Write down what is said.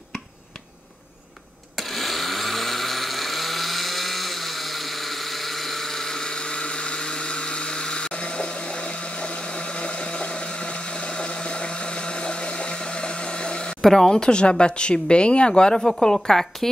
Pronto, já bati bem. Agora eu vou colocar aqui